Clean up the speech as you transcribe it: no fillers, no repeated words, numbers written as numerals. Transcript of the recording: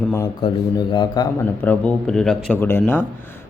కలుగునుగాక. మన ప్రభు ప్రిరక్షకుడైన.